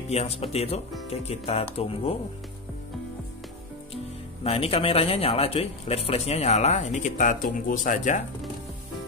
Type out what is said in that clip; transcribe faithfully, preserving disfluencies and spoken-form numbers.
Yang seperti itu. Oke, kita tunggu. Nah, ini kameranya nyala cuy, L E D flashnya nyala. Ini kita tunggu saja.